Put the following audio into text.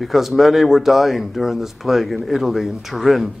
Because many were dying during this plague in Italy, in Turin.